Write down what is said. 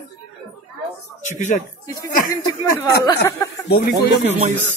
Çıkacak. Hiçbir fikrim çıkmadı vallahi. Bowling oynamıyor musunuz? Mayıs.